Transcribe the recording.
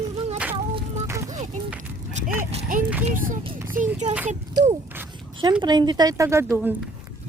Mga tao maka-enter sa St. Joseph 2. Siyempre, hindi tayo taga dun.